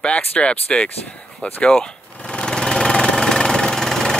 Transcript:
Backstrap steaks. Let's go.